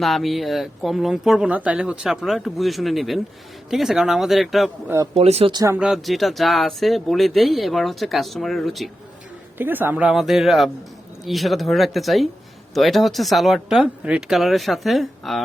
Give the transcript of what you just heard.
না আমি কম লং পরবো না, তাইলে হচ্ছে আপনারা একটু বুঝে শুনে নেবেন, ঠিক আছে? কারণ আমাদের একটা পলিসি হচ্ছে আমরা যেটা যা আছে বলে দেই, এবার হচ্ছে কাস্টমারের রুচি, ঠিক আছে? আমরা আমাদের ইসেটা ধরে রাখতে চাই। তো এটা হচ্ছে সালোয়ারটা রেড কালারের সাথে, আর।